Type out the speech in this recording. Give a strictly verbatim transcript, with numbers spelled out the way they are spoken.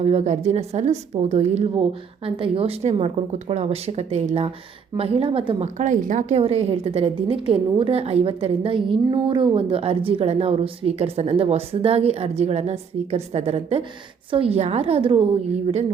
ಇವಾಗ ಅರ್ಜಿನ ಸಲ್ಲಿಸ್ಬೋದು ಇಲ್ವೋ ಅಂತ ಯೋಚನೆ ಮಾಡ್ಕೊಂಡು ಕೂತ್ಕೊಳ್ಳೋ ಅವಶ್ಯಕತೆ ಇಲ್ಲ. ಮಹಿಳಾ ಮತ್ತು ಮಕ್ಕಳ ಇಲಾಖೆಯವರೇ ಹೇಳ್ತಿದ್ದಾರೆ, ದಿನಕ್ಕೆ ನೂರ ಐವತ್ತರಿಂದ ಇನ್ನೂರು ಒಂದು ಅರ್ಜಿಗಳನ್ನು ಅವರು ಸ್ವೀಕರಿಸ್ತಾರೆ, ಅಂದರೆ ಹೊಸದಾಗಿ ಅರ್ಜಿಗಳನ್ನು ಸ್ವೀಕರಿಸ್ತಾ ಇದ್ದಾರಂತೆ. ಸೊ ಯಾರಾದರೂ ಈ ವಿಡಿಯೋ.